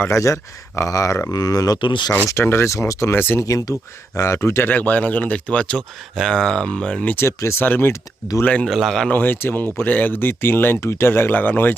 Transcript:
8000। আর নতুন সাউন্ড স্ট্যান্ডার্ডের সমস্ত মেশিন কিন্তু টুইটার র্যাক বাজানোর জন্য দেখতে পাচ্ছ। নিচে প্রেসার মিট 2 লাইন লাগানো হয়েছে এবং উপরে 1 2 3 line Twitter rack লাগানো হয়েছে।